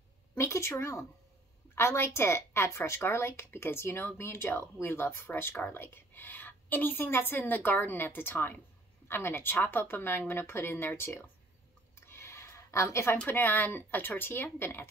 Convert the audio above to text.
Make it your own. I like to add fresh garlic because you know me and Joe, we love fresh garlic. Anything that's in the garden at the time, I'm going to chop up and I'm going to put in there too. If I'm putting on a tortilla, I'm going to add